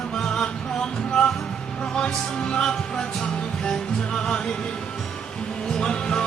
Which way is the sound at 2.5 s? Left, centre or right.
Centre.